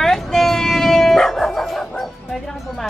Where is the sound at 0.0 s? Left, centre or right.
Centre.